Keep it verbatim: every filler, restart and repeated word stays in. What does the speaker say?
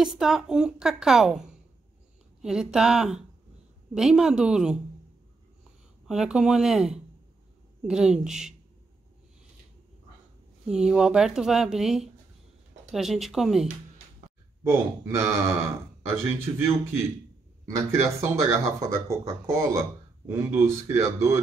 Está um cacau. Ele tá bem maduro. Olha como ele é grande. E o Alberto vai abrir pra gente comer. Bom, na, a gente viu que na criação da garrafa da Coca-Cola, um dos criadores